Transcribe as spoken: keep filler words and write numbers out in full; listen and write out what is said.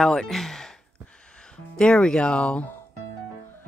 Out. There we go.